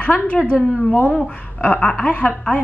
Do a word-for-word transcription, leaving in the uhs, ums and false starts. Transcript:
Hundred and more. Uh, I have I.